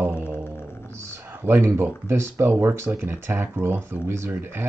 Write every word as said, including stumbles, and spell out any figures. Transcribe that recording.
Lightning Bolt. This spell works like an attack roll. The wizard